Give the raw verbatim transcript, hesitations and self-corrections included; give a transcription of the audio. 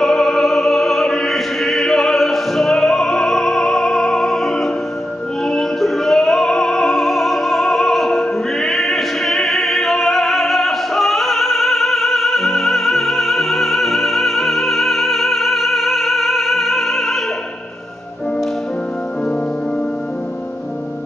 Vicino al sol, un trono vicino al sol.